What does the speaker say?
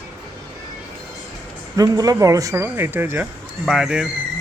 রুমগুলো বড় সড়ো, এটাই যা বাইরের।